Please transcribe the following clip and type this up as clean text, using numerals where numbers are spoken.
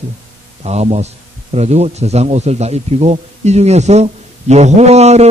다 모았어요. 그래가지고 제사장 옷을 다 입히고 이 중에서 여호와를